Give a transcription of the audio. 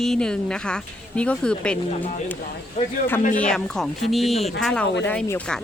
ที่หนึ่งนะคะ นี่ก็คือเป็น ธรรมเนียมของที่นี่ถ้าเราได้มีโอกาส